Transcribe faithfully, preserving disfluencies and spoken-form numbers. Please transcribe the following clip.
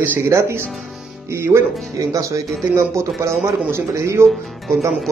S gratis. Y bueno, si en caso de que tengan potros para domar, como siempre les digo, contamos con